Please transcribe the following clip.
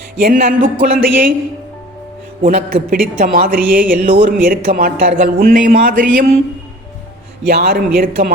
என் அன்பு குழந்தையே, உனக்கு பிடித்த மாதிரியே எல்லோரும் இருக்க மாட்டார்கள். உன்னை மாதிரியும் யாரும் இருக்க.